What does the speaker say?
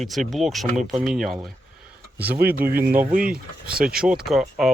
Цей блок, що ми поміняли. З виду він новий, все чітко.